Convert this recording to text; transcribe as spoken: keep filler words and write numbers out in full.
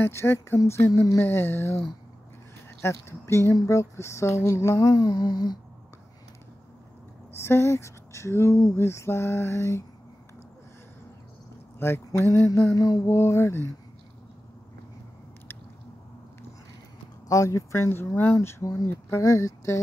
That check comes in the mail after being broke for so long. Sex with you is like, like winning an award and all your friends around you on your birthday.